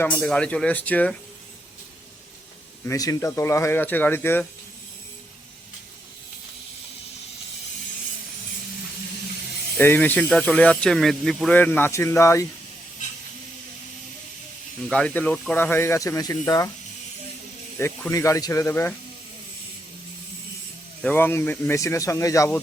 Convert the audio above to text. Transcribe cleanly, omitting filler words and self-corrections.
আমাদের গাড়ি চলে এসছে, মেশিনটা তোলা হয়ে গেছে গাড়িতে। এই মেশিনটা চলে যাচ্ছে মেদিনীপুরের নাচিন্দায়। গাড়িতে লোড করা হয়ে গেছে মেশিনটা, এক্ষুনি গাড়ি ছেড়ে দেবে। এবং মেশিনের সঙ্গে যাবতীয়।